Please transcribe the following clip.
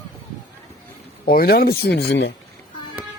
Oynar mısınız bizimle?